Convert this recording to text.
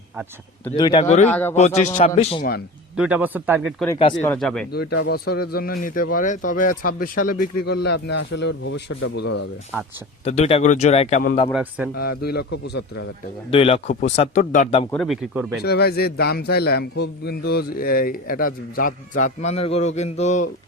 আচ্ছা, তো দুইটা গরুই 25-26 সমান। দুইটা বছর টার্গেট করে কাজ করা যাবে। দুইটা বছরের জন্য নিতে পারে, তবে 26 সালে বিক্রি করলে আপনি আসলে ওর ভবিষ্যৎটা বোঝা যাবে। আচ্ছা, তো দুইটা গরুর জোড়ায় কেমন দাম রাখছেন? 2,75,000 টাকা। 2,75,000 দরদাম করে বিক্রি করবেন। আসলে ভাই যে দাম চাইলাম খুব কিন্তু এটা জাতমানের গরু কিন্তু।